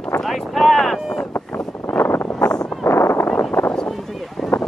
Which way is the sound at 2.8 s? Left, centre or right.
Left.